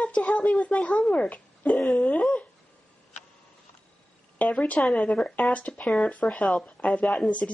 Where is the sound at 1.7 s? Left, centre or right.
Centre.